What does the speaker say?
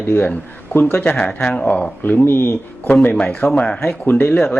เดือน คุณก็จะหาทางออกหรือมีคนใหม่ ๆ เข้ามาให้คุณได้เลือกและ